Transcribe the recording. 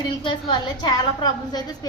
Middle class వాళ్ళే చాలా problems అయితే.